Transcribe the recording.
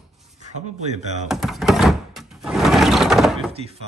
Probably about 55.